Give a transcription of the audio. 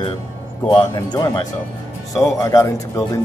Go out and enjoy myself. So I got into building.